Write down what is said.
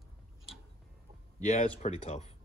Yeah, it's pretty tough.